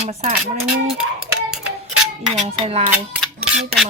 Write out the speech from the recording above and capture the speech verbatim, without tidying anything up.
รมชาติบ่ได้มี อีหยังใส่ลายมีแต่